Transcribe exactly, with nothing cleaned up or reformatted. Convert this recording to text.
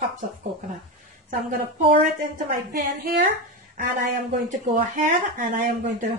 Cups of coconut. So I'm gonna pour it into my pan here, and I am going to go ahead and I am going to